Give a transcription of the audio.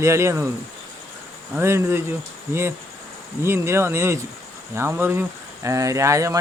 മലയാളിയാണെന്ന് തോന്നുന്നു. അത് കഴിഞ്ഞിട്ട് ചോദിച്ചു, നീ എന്തിനാ വന്നതെന്ന് ചോദിച്ചു. ഞാൻ പറഞ്ഞു, രാജ.